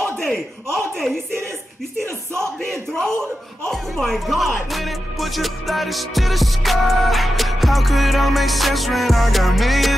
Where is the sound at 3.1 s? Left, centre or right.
Right.